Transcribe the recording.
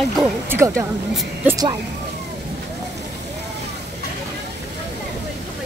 Go to go down the slide.